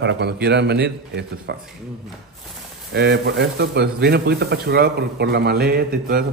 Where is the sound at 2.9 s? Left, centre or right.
Right.